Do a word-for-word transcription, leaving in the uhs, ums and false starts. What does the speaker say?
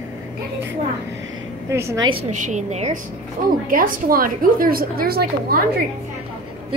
That is locked. There's an ice machine there. Oh, guest laundry. Ooh, there's there's like a laundry.